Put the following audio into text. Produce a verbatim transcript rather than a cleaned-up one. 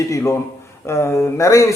Loan, நிறைய.